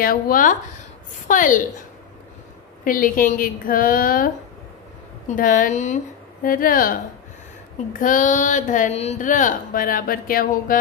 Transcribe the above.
क्या हुआ? फल। फिर लिखेंगे घ धन र, घ धन र बराबर क्या होगा?